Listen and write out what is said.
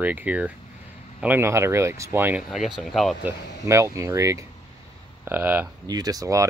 Rig here. I don't even know how to really explain it. I guess I can call it the Melton rig. Used this a lot.